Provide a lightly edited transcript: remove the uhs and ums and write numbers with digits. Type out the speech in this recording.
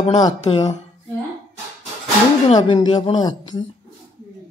अपना हाथ तो यार। दूध ना पींदी अपना हाथ।